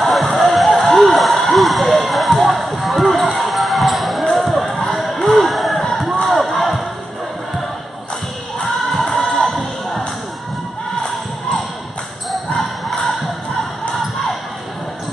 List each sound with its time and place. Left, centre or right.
0.0 s music: centre
4.7 s a sound: centre
5.3 s music: centre
5.9 s a sound: centre
8.6 s music: centre
12.3 s basketball bounce: centre